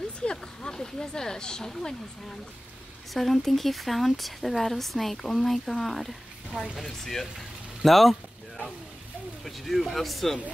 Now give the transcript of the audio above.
Is he a cop if he has a shovel in his hand? So I don't think he found the rattlesnake. Oh my god. I didn't see it. No? Yeah. But you do have some.